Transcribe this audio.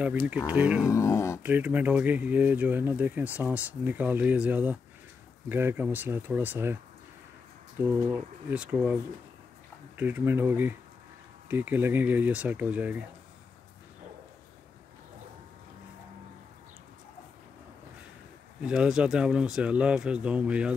अब इनकी ट्रीटमेंट होगी। ये जो है ना देखें सांस निकाल रही है ज़्यादा, गाय का मसला थोड़ा सा है, तो इसको अब ट्रीटमेंट होगी, टीके लगेंगे, ये सेट हो जाएगी। इजाज़त चाहते हैं आप लोगों से, अल्लाह हाफ़िज़, दुआओं में याद।